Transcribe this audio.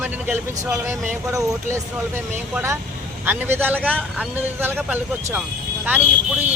గెలిపించిన వాళ్ళమే, మేము కూడా ఓట్లు వేసిన వాళ్ళమే, మేము కూడా అన్ని విధాలుగా పలుకొచ్చాం. కానీ ఇప్పుడు.